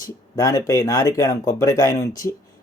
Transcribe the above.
దానిపై నారికేళం కొబ్బరికాయ నుంచి.